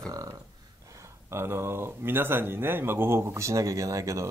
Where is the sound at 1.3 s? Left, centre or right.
Right.